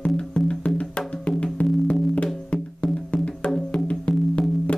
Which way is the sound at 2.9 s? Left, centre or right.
Left.